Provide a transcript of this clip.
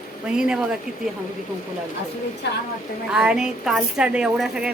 पण हिने बघा किती हळदी कुंकू लावलं. असू दे, छान वाटतं. आणि कालचा एवढ्या सगळ्या.